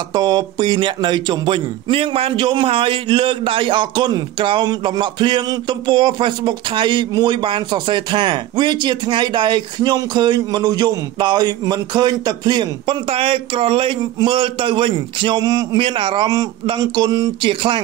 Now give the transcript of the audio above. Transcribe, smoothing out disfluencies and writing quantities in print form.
ទរពីរនាក់នៅជុំវិញ។ នាងបានយំហើយលើកដៃអរគុណក្រោមដំណក់ភ្លៀង។ ទំព័រ Facebook ថៃមួយបានសរសេរថា វាជាថ្ងៃដែលខ្ញុំឃើញមនុស្សយំដោយមិនឃើញទឹកភ្លៀង ប៉ុន្តែក្រឡេកមើលទៅវិញខ្ញុំមានអារម្មណ៍ដឹងគុណជាខ្លាំង។